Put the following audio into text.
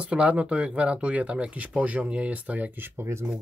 lat, no to gwarantuje tam jakiś poziom, nie jest to jakiś powiedzmy.